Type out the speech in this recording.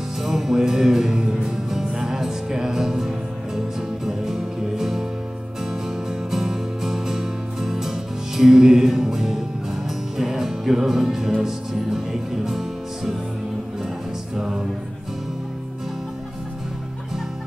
Somewhere in the night sky there's a blanket. Shoot it with my cap gun just to make it seem like stars.